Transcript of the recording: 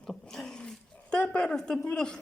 Тепер ти будеш.